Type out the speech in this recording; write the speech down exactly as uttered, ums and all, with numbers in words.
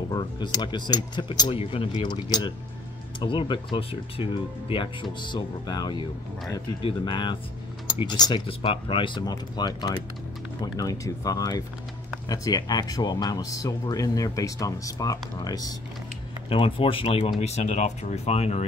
Because like I say, typically you're gonna be able to get it a little bit closer to the actual silver value. Right. If you do the math, you just take the spot price and multiply it by point nine two five. That's the actual amount of silver in there based on the spot price. Now, unfortunately, when we send it off to refinery,